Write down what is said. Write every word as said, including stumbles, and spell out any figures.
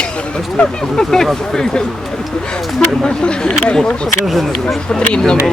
Бачите, я буду це зразу перехоплювати. Тримайте. От, оце вже незручно. Потрібно було.